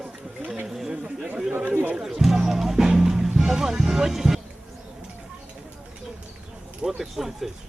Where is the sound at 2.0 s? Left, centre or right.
Centre.